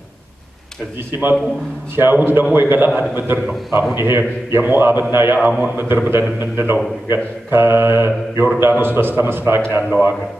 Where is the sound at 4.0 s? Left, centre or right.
Right.